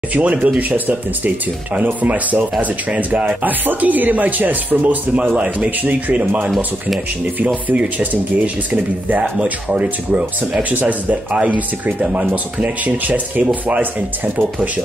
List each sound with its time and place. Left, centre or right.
0.1 s speech: right
3.3 s speech: right
9.7 s speech: right